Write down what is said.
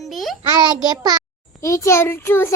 అలాగే ఈ చెరువు చూసే.